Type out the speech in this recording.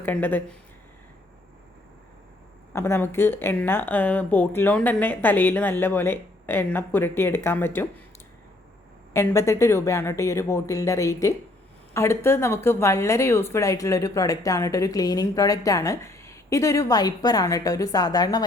കൊടുക്കേണ്ടത്. അപ്പോൾ നമുക്ക് എണ്ണ ബോട്ടിലുകൊണ്ട് തന്നെ തലയിൽ നല്ലപോലെ എണ്ണ പുരട്ടിയെടുക്കാൻ പറ്റും. 88 രൂപയാണ് കേട്ടോ ഈ ഒരു ബോട്ടിലിന്റെ റേറ്റ്. അടുത്തത് നമുക്ക് വളരെ യൂസ്ഫുൾ ആയിട്ടുള്ളൊരു പ്രോഡക്റ്റാണ് കേട്ടോ. ഒരു ക്ലീനിങ് പ്രോഡക്റ്റാണ്. ഇതൊരു വൈപ്പറാണ് കേട്ടോ. ഒരു സാധാരണ